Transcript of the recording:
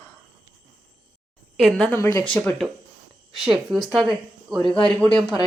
എന്നാൽ നമ്മൾ രക്ഷപ്പെട്ടു. ഷെഫി ഉസ്താദെ, ഒരു കാര്യം കൂടി ഞാൻ പറയാം.